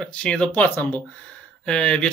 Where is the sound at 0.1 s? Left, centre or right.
Left.